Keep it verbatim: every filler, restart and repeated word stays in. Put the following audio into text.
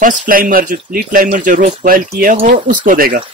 First climber जो lead climber जो रोप coil की है वो उसको देगा।